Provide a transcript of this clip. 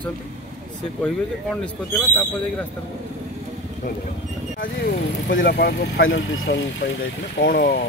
ସେ କହିବେ ଯେ କ'ଣ ନିଷ୍ପତ୍ତି ହେଲା, ତାପରେ ଯାଇକି ରାସ୍ତାକୁ। ଧନ୍ୟବାଦ। ଆଜି ଉପଜିଲ୍ଲାପାଳଙ୍କ ଫାଇନାଲ ଡିସିସନ୍ ପାଇଁ ଯାଇଥିଲେ, କ'ଣ?